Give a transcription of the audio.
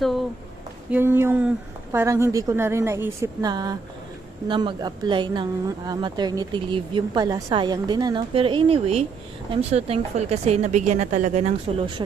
So, yun yung parang hindi ko na rin naisip na mag-apply ng maternity leave. Yung pala, sayang din ano. Pero anyway, I'm so thankful kasi nabigyan na talaga ng solusyon.